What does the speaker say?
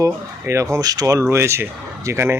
এরকম স্টল রয়েছে যেখানে।